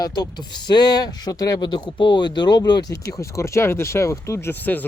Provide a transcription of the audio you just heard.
Тобто все, що треба докуповувати, дороблювати в якихось корчах дешевих, тут же все.